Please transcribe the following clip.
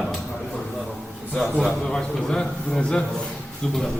За. Завадько за, Дунець за, Зубов за.